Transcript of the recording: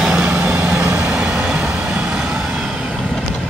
(no speech)